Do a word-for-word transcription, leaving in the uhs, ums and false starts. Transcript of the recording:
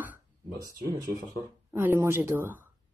Bah si tu veux, mais tu veux faire quoi? Aller manger dehors.